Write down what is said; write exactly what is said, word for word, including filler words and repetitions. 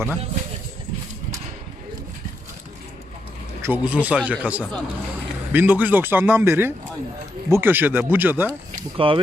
Bana. Çok uzun sayacak Hasan. bin dokuz yüz doksandan beri bu köşede, Buca'da bu kahve.